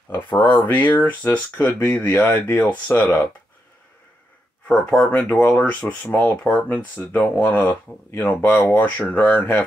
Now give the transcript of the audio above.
For RVers, this could be the ideal setup. For apartment dwellers with small apartments that don't want to, buy a washer and dryer and have